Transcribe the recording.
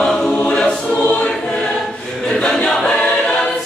Surge del cañaveral.